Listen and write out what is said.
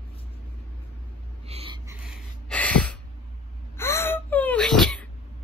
Oh my God.